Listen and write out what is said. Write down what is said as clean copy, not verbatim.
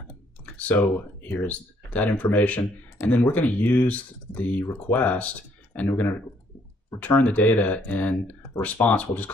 So here's that information. And then we're going to use the request, and we're going to return the data in response. We'll just